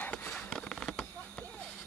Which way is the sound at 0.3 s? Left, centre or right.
Centre.